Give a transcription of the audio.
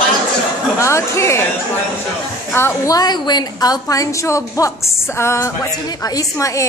Okay. Why when Alpancho box, what's her name? Ismail.